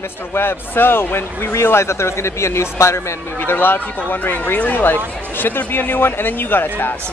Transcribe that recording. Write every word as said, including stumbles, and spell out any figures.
Mister Webb, so when we realized that there was gonna be a new Spider-Man movie, there were a lot of people wondering, really, like, should there be a new one? And then you got attached.